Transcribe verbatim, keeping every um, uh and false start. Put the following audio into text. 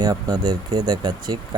আপনাদেরকে দেখাচ্ছি।